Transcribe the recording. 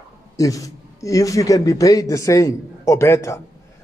If you can be paid the same or better,